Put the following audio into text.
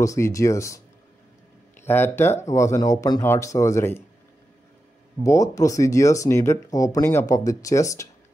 Procedures. Latter was an open heart surgery. Both procedures needed opening up of the chest.